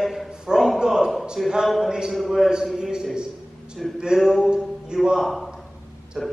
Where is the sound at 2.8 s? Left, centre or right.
Centre.